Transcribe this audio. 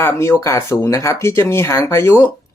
มีโอกาสสูงนะครับที่จะมีหางพายุ